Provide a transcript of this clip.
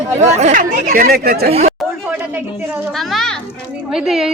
ಇದು.